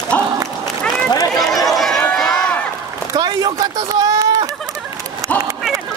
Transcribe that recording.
かいよかったぞ。